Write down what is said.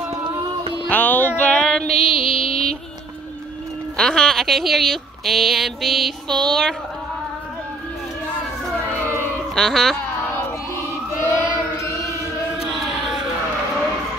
Over me. Uh-huh, I can't hear you. And before. Uh-huh. I'll be buried.